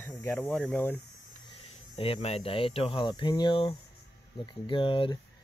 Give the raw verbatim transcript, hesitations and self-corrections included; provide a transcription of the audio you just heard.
We got a watermelon. I have my Dietto jalapeno, looking good.